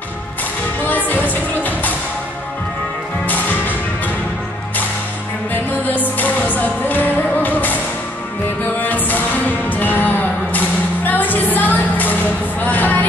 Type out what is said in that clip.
Молодцы, очень круто. Remember this walls I built, baby, we're tumbling down. Правая часть зала.